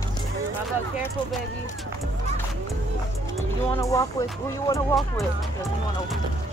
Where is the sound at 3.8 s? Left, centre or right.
Centre.